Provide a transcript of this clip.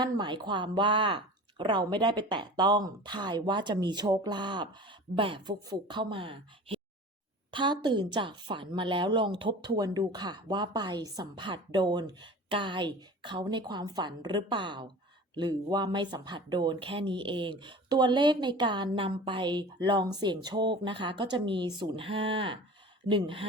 นั่นหมายความว่าเราไม่ได้ไปแตะต้องทายว่าจะมีโชคลาภแบบฟุกๆเข้ามา ถ้าตื่นจากฝันมาแล้วลองทบทวนดูค่ะว่าไปสัมผัสโดนกายเขาในความฝันหรือเปล่า หรือว่าไม่สัมผัสโดนแค่นี้เอง ตัวเลขในการนำไปลองเสี่ยงโชคนะคะ ก็จะมี 05 15